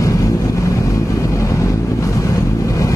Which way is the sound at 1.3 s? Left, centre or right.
Left.